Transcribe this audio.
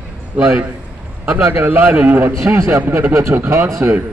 Like, I'm not gonna lie to you, on Tuesday I'm gonna go to a concert.